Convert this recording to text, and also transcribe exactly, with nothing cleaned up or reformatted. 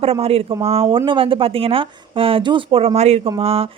மாதிரி இருக்குமா, ஒன்று வந்து பார்த்திங்கன்னா ஜூஸ் போடுற மாதிரி இருக்குமா.